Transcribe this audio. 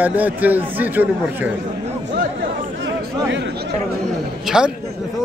قناة الزيتون مرجان. شحال؟